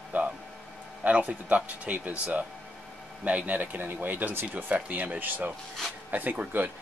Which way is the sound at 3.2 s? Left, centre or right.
Right.